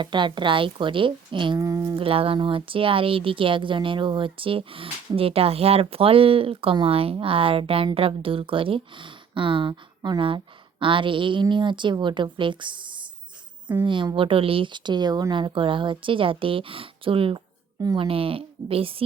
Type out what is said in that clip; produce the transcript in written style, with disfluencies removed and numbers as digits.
Dry করে লাগানো হচ্ছে। আর এইদিকে একজনেরও হচ্ছে যেটা হেয়ার ফল কমায় আর ড্যান্ড্রাফ দূর করে ওনার। আর ইনি হচ্ছে বোটোপ্লেক্স বোটোলিক্স ওনার করা হচ্ছে যাতে চুল মানে বেশি।